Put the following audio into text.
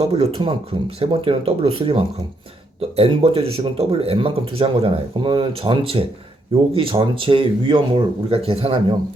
W2만큼, 세 번째는 W3만큼, 또 n번째 주식은 WN만큼 투자한 거잖아요. 그러면 전체, 여기 전체의 위험을 우리가 계산하면